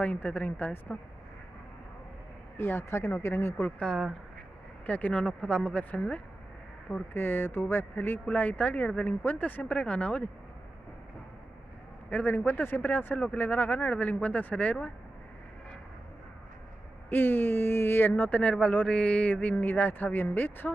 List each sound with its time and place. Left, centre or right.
0.0 s speech: left
2.5 s speech: left
3.6 s speech: centre
6.9 s speech: left
12.1 s speech: left
17.1 s speech: left
18.4 s speech: centre